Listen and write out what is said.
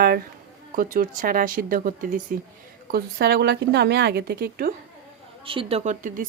আর কচুর ছাড়া সিদ্ধ করতে দিছি। কচুর ছাড়াগুলো কিন্তু আমি আগে থেকে একটু সিদ্ধ করতে দিছি।